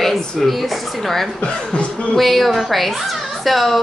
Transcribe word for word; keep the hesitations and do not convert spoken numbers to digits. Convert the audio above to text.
You just ignore him. Way overpriced. So.